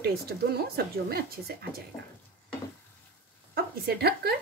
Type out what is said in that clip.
Test दोनों सब्जियों में अच्छे से आ जाएगा। अब इसे ढककर।